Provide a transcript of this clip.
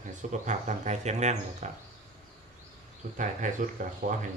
ให้สุขภาพร่างกายแข็งแรงแล้วก็ สุดท้ายท้ายสุดก็ขอให้